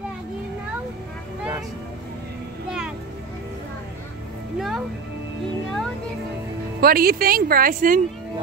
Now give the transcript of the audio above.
Dad, you know? Dad, no, you know this is... What do you think, Bryson?